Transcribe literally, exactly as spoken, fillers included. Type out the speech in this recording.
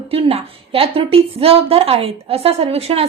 मृत्यूंना या त्रुटी जबाबदार आहेत, असा सर्वेक्षणाचा.